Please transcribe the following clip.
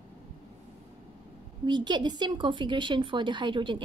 We get the same configuration for the hydrogen.